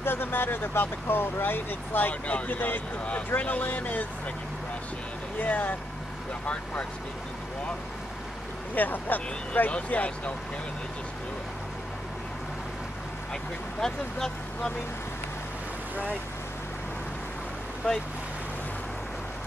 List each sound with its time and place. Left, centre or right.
0.0 s speech: left
5.4 s speech: left
8.7 s speech: left
13.3 s speech: centre
17.8 s speech: centre